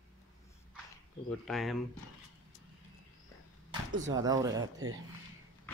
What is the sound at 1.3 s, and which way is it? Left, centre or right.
Speech, centre.